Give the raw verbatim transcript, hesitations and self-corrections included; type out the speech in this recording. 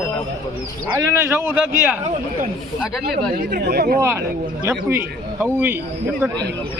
હાલે નહીં, સૌ અગિયાર, સોળ, એકવીસ, છવ્વીસ, એકત્રીસ.